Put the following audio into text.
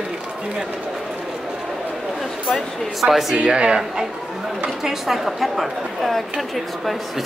Spicy. Spicy, yeah. And it tastes like a pepper. I can't take spicy. You